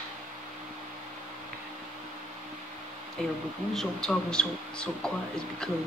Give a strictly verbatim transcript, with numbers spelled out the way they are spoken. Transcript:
Yeah, but the reason I'm talking so so quiet is because.